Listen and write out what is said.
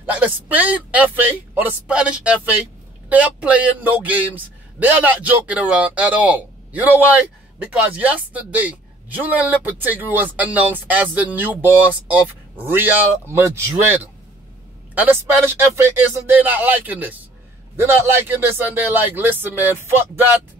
Like the Spain FA or the Spanish FA, they are playing no games. They are not joking around at all. You know why? Because yesterday, Julen Lopetegui was announced as the new boss of Real Madrid. And the Spanish FA isn't, they're not liking this. They're not liking this, and they're like, listen, man, fuck that.